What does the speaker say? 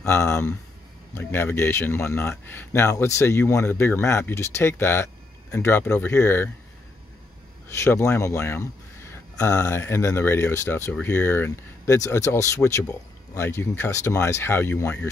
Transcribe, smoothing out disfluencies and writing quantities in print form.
Like navigation and whatnot. Now, let's say you wanted a bigger map. You just take that and drop it over here. Shablam-a-blam. And then the radio stuff's over here, and it's all switchable. Like, you can customize how you want your